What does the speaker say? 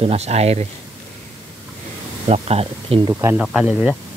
Tunas air lokal, indukan lokal ya, Lur ya.